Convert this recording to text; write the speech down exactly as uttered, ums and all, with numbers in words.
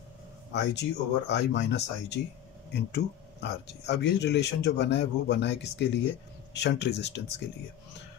I G over I minus I G into R G. अब ये relation जो बना है वो बना है किसके लिए, शंट रेजिस्टेंस के लिए।